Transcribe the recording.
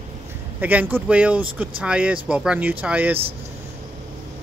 Again, good wheels, good tyres, well, brand new tyres.